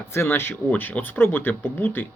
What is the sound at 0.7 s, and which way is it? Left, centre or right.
Speech, left.